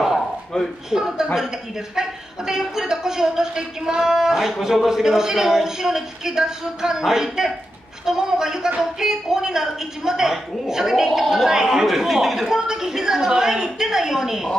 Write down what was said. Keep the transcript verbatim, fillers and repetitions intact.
はい、その感じでいいです。はい。でゆっくりと腰を落としていきます。はい、腰を落としてください。お尻を後ろに突き出す感じで、太ももが床と平行になる位置まで下げていってください。でこの時膝が前に出ないように。